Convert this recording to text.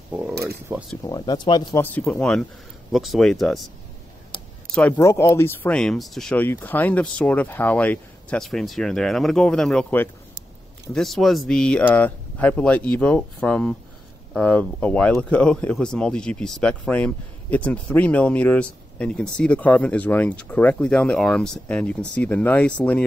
Or where's the Flux 2.1? That's why the Flux 2.1 looks the way it does. So I broke all these frames to show you kind of sort of how I test frames here and there. And I'm going to go over them real quick. This was the Hyperlite Evo from a while ago. It was the MultiGP spec frame. It's in 3 millimeters, and you can see the carbon is running correctly down the arms, and you can see the nice linear